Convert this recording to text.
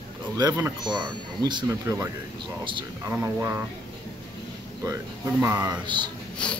11 o'clock, and we sitting up here like exhausted. I don't know why, but look at my eyes.